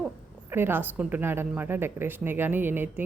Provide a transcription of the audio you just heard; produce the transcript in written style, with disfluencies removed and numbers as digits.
వాడే రాసుకుంటున్నాడు అనమాట డెకరేషన్ కానీ ఎనీథింగ్.